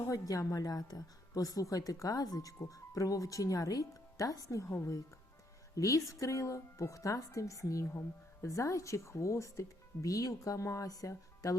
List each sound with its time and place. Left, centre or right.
0.1 s a woman's voice: left